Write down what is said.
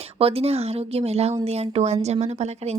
వదిన ఆరోగ్యం ఎలా ఉంది అంటూ అంజమ్మను పలకరించాడు.